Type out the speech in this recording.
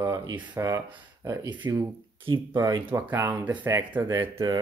If you keep into account the fact that